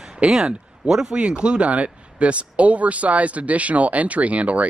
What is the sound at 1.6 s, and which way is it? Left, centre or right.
Speech, right.